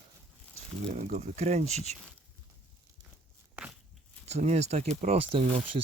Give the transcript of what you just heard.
Spróbujemy go wykręcić. Co nie jest takie proste mimo wszystko.